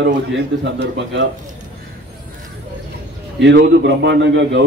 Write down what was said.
జయంతి సందర్భంగా ఈరోజు బ్రహ్మాండంగా.